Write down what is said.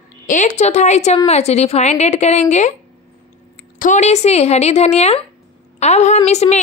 1/4 चम्मच refined add करेंगे, थोड़ी सी हरी धनिया। अब हम इसमें